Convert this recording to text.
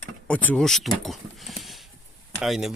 Оцю штуку. Ай, не.